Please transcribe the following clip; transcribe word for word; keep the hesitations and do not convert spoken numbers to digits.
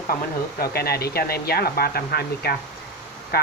Không ảnh hưởng. Rồi cây này để cho anh em giá là ba trăm hai mươi k.